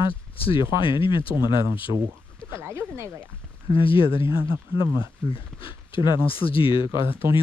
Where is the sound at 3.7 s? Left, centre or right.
Left.